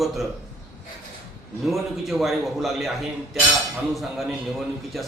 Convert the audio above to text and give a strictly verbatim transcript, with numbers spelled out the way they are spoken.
सर्वत्र निवडणुकीचे वारे वाहू लागले आहे. त्या अनुषंगाने निवडणुकीच्या.